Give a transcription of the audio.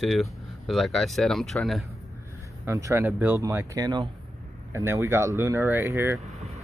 Too, because like I said, I'm trying to build my kennel. And then we got Luna right here.